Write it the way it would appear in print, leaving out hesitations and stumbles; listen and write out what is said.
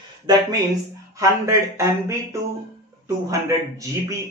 That means 100 MB to 200 GB.